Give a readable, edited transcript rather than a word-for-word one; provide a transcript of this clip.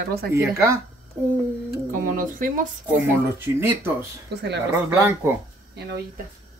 Arroz aquí. Y acá, como nos fuimos. Como los chinitos. Puse el arroz blanco. En la ollita.